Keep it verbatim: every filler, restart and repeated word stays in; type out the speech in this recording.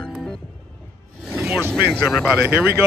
Two more spins, everybody. Here we go.